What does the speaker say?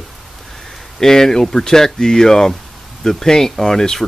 And it'll protect the paint on this for